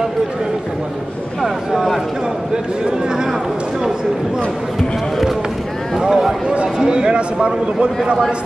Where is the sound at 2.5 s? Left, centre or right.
Centre.